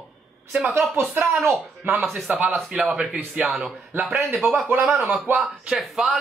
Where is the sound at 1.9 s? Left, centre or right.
Right.